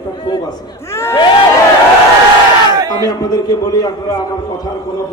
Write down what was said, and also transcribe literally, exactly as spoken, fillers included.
একটা ক্ষোভ আছে। আমি আপনাদেরকে বলি, আপনারা আমার কথার কোনো